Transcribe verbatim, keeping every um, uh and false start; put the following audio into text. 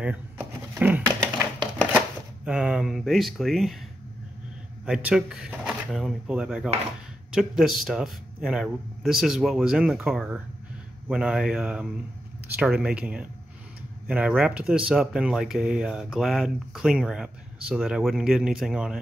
There. Um, basically, I took, uh, let me pull that back off. Took this stuff, and I, this is what was in the car when I um, started making it. And I wrapped this up in like a uh, Glad cling wrap so that I wouldn't get anything on it.